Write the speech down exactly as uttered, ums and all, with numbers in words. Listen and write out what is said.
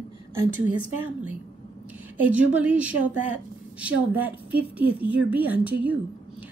unto his family. A jubilee shall that shall that fiftieth year be unto you.